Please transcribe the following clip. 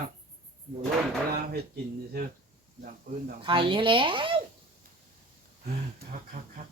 ບໍ່ລົ້ມ ເວລາເຮັດกินซื่อๆ ดังฟืนดัง ไข่ให้แล้ว ຄັກໆໆ.